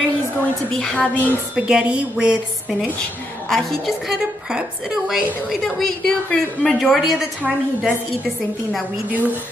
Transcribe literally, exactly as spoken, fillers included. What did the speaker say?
He's going to be having spaghetti with spinach. Uh, he just kind of preps it away the way that we do. For majority of the time, he does eat the same thing that we do.